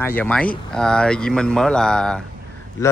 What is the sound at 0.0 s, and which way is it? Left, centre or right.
Speech, centre.